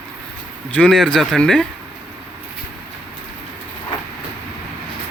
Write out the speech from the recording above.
Junior జత అండి.